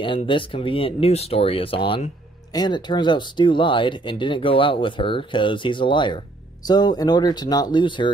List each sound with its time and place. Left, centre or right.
0.0 s speech: left